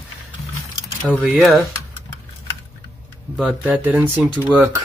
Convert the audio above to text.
over here, but that didn't seem to work.